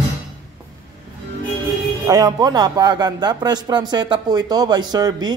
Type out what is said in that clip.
Ayan po, napakaganda. Fresh from setup po ito by Sir Vince.